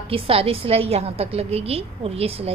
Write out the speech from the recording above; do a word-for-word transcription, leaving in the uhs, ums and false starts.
बाकी सारी सिलाई यहाँ तक लगेगी और ये सिलाई।